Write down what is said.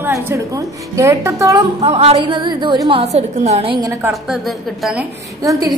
ആഴ്ച എടുക്കും. കേട്ടത്തോളം അറിയുന്നത് ഇത് ഒരു മാസം എടുക്കുന്നതാണ് ഇങ്ങനെ കറുത്ത ഇത് കിട്ടാൻ. ഇതൊന്ന്.